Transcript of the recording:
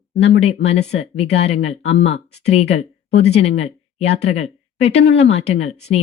നമ്മുടെ മനസ്സ്, വികാരങ്ങൾ, അമ്മ, സ്ത്രീകൾ, പൊതുജനങ്ങൾ, യാത്രകൾ, പെട്ടെന്നുള്ള മാറ്റങ്ങൾ, സ്നേഹം.